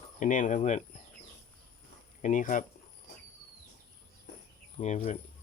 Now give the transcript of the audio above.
ให้แน่นครับเพื่อน แค่นี้ครับ นี่เพื่อน